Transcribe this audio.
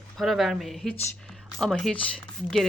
Para vermeye hiç ama hiç gerek.